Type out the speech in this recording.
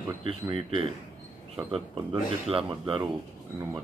25 મિનિટે સતત 15 જેટલા મતદારોનું.